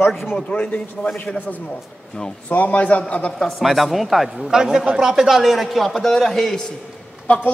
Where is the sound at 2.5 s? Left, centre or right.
Left.